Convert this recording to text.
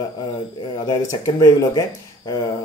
അതായത് സെക്കൻഡ് വേവിലൊക്കെ.